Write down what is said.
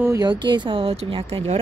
여기에서 좀 약간 여러